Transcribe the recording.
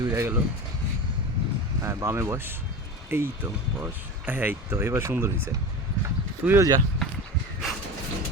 উড়ে গেল। হ্যাঁ, বামে বস, এই তো বস, হ্যাঁ এই তো, এবার সুন্দর হয়েছে। তুইও যা।